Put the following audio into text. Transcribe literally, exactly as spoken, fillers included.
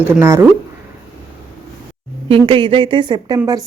వెళ్తున్నారు. ఇంకా ఇదైతే సెప్టెంబర్.